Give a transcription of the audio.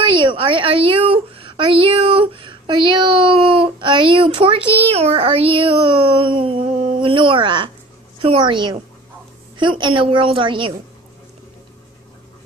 Are you? Are you Porky or are you Nora? Who are you? Who in the world are you?